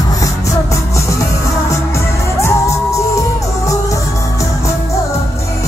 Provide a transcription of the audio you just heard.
점점 취한 듯한 기분 조금 더.